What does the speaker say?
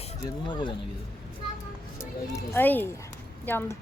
Cebime koyana gidelim. Ay yandım.